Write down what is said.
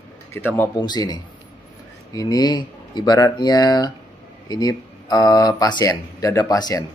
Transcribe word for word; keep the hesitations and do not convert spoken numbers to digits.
Kita mau fungsi nih. Ini ibaratnya ini uh, pasien, dada pasien.